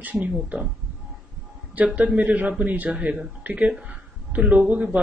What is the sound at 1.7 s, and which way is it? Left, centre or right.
Speech, right.